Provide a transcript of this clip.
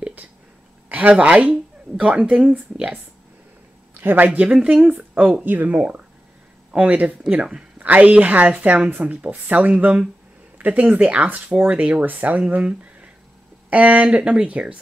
Have I gotten things? Yes. Have I given things? Oh, even more. Only to, you know, I have found some people selling them. The things they asked for, they were selling them. And nobody cares.